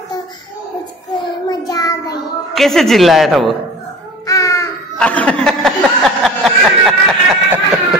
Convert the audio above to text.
तो मुझको मजा आ गई। कैसे चिल्लाया था वो? आ।